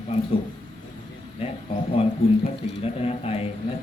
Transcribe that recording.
ความสุข และขอพรคุณพระศรีรัตนตรัยและ